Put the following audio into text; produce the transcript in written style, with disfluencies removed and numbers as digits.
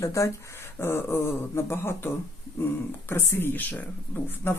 Виглядати набагато красивіше. Ну, на